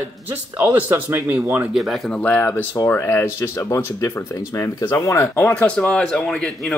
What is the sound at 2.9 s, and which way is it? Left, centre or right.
Speech, left.